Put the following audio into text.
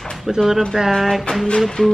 With a little bag and a little boot.